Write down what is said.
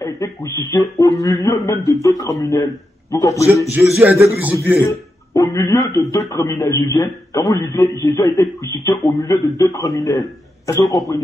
A été crucifié au milieu même de deux criminels. Vous comprenez? Jésus a été crucifié au milieu de deux criminels. Je viens, quand vous lisez, Jésus a été crucifié au milieu de deux criminels. Est-ce que vous comprenez?